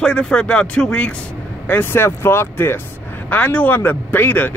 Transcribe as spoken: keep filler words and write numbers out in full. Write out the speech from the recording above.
Played it for about two weeks and said, fuck this. I knew on the beta.